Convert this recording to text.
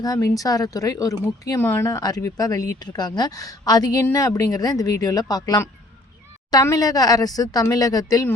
மின்சாரத்துறை ஒரு முக்கியமான அறிவிப்பை வெளியிட்டிருக்காங்க. அது என்ன அப்படிங்கிறத இந்த வீடியோவில் பார்க்கலாம். தமிழக அரசு தமிழகத்தில்